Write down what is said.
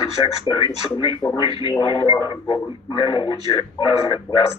Čak što više, niko od njih nije umro zbog nemoguće razmene.